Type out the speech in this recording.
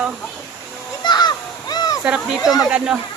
Sarap dito mag ano.